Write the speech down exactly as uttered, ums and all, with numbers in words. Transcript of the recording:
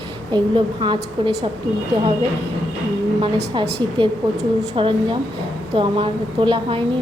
এগুলো ভাঁজ করে সব তুলতে হবে, মানে শীতের প্রচুর সরঞ্জাম, তো আমার তোলা হয়নি।